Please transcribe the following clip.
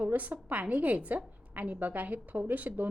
थोडंसं पाणी घ्यायचं आणि बघा हे थोडेसे 2.